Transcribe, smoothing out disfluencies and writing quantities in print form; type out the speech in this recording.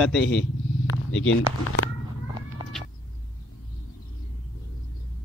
है। लेकिन।